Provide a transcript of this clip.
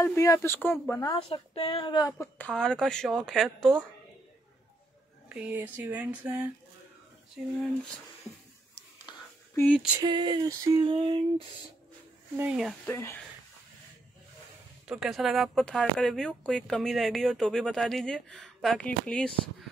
भी आप इसको बना सकते हैं अगर आपको थार का शौक़ है तो। ये एसी वेंट्स हैं, एसी वेंट्स पीछे एसी वेंट्स नहीं आते। तो कैसा लगा आपको थार का रिव्यू? कोई कमी रह गई हो तो भी बता दीजिए। बाकी प्लीज़।